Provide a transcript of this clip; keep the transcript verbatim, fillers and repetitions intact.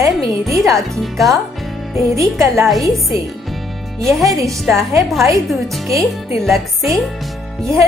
है मेरी राखी का तेरी कलाई से, यह रिश्ता है भाई दूज के तिलक से, यह।